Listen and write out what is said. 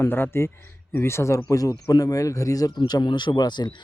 15 ते 20 हजार रुपयेचं उत्पन्न मिळेल. घरी जर तुमच्या मनुष्यबळ असेल.